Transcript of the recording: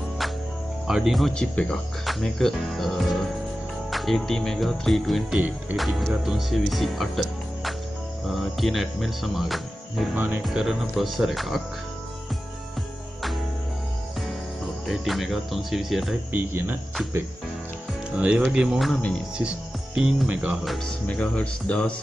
Arduino chip එකක්. මේක ATmega 328, ATmega 328 කියන Atmel සමාගම නිර්මාණය කරන ප්‍රොසෙසර් එකක්. ඔව්, ATmega 328 P කියන චිප් එක. ඒ වගේම ඕන මේ 16 megahertz, megahertz.